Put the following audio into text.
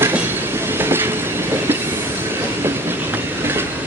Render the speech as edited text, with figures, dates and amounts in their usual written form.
(no speech)